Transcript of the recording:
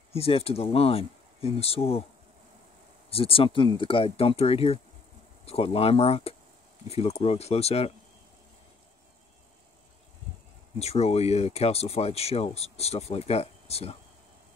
He's after the lime in the soil. Is it something the guy dumped right here? It's called lime rock, if you look really close at it. It's really calcified shells, stuff like that. So.